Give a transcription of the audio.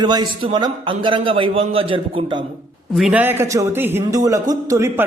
నిర్వహిస్తూ మనం అంగరంగ వైభవంగా జరుపుకుంటాము. వినాయక చవితి హిందువులకు తొలి.